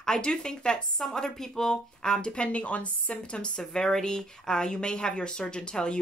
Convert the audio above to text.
I do think that some other people, depending on symptom severity, you may have your surgeon tell you,